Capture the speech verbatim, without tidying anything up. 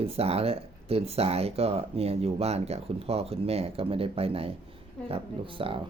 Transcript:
ตื่นสายแล้วตื่นสายก็เนี่ยอยู่บ้านกับคุณพ่อคุณแม่ก็ไม่ได้ไปไหนครับ ลูกสาว